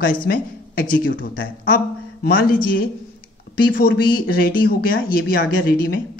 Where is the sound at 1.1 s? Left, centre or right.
Left.